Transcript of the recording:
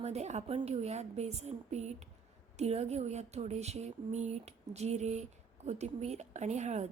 मध्ये आपण घेऊयात बेसन पीठ, तिळं घेऊयात थोडेसे, मीठ, जिरे, कोथिंबीर आणि हळद.